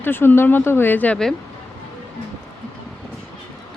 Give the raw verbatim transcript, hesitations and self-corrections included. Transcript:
তো সুন্দর মতো হয়ে যাবে।